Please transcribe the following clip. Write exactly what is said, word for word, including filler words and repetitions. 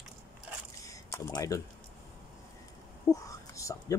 Ito mga idol. Uh, sarap.